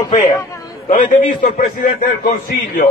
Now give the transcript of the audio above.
Europea. L'avete visto il Presidente del Consiglio?